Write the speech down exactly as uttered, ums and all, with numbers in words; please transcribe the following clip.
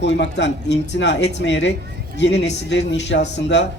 Koymaktan imtina etmeyerek yeni nesillerin inşasında.